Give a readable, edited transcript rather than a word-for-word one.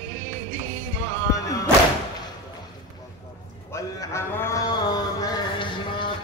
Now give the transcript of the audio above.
دمانا والعمامة.